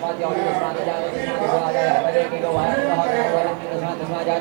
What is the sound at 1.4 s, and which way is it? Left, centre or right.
A man's voice, left.